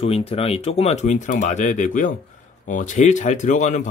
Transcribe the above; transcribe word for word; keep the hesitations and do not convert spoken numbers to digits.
조인트랑 이 조그만 조인트랑 맞아야 되고요. 어, 제일 잘 들어가는